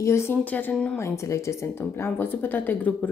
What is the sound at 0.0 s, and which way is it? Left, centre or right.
Speech, left.